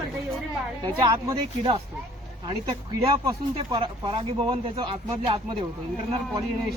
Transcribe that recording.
त्याच्या आतमध्ये एक किडा असतो आणि त्या किड्यापासून ते परागीभवन त्याचं आतमधल्या आतमध्ये होतं, इंटरनल पॉलिनेशन.